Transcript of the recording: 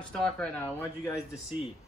Stock right now. I wanted you guys to see.